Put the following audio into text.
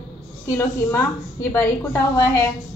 Kilo कीमा, ये बारीक कुटा हुआ है।